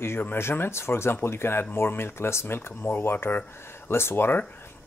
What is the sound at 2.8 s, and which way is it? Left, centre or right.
Speech, left.